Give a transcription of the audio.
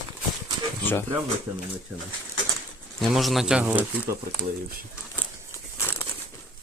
Ща. Ну, Прям натягни, натягни. Я можу натягувати. Тут приклеївши.